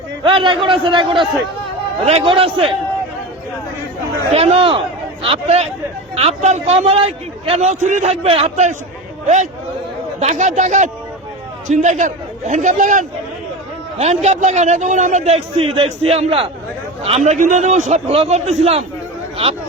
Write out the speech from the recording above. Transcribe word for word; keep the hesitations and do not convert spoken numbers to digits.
Record আছে, record আছে, record আছে। কেন আপনি আপনার কমরায় কেন ছুরি থাকবে? আপনার এই ডাকাত, ডাকাত, ছিনতাইকার, হ্যান্ডকাপ লাগান, হ্যান্ডকাপ লাগান। এতক্ষণ আমরা দেখছি, দেখছি আমরা আমরা কিন্তু এতক্ষণ সব ফলো করতেছিলাম। আপ-